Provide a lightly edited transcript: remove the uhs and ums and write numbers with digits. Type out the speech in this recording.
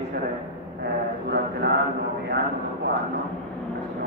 Durante l'anno e anno dopo anno.